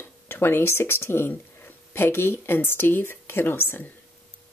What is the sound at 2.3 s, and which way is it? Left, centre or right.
Speech, left.